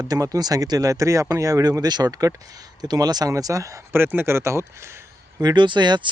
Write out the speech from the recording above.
माध्यमातून सांगितलेलं आहे, तरी आपण या व्हिडिओमध्ये शॉर्टकट ते तुम्हाला सांगण्याचा प्रयत्न करत आहोत. व्हिडिओचं ह्याच.